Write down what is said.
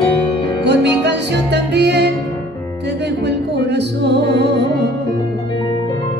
Con mi canción también te dejo el corazón.